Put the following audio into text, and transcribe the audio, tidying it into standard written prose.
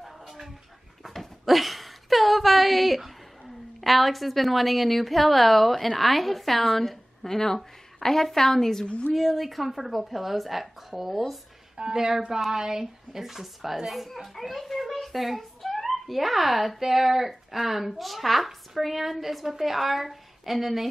Pillow fight! Alex has been wanting a new pillow, and I had found these really comfortable pillows at Kohl's. They're by, it's just fuzz. They're Chaps brand is what they are. And then they